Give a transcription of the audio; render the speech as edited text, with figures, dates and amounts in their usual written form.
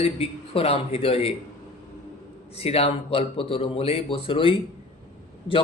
বৃক্ষ রাম হৃদয়ে, শ্রীরাম কল্পতরু মূলে বসে রই।